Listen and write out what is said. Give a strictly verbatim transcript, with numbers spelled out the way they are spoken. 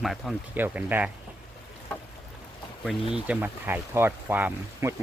มาท่องเที่ยวกันได้ วันนี้จะมาถ่ายทอดความงด